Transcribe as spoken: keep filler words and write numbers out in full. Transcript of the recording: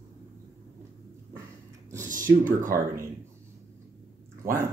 This is super carbonated. Wow.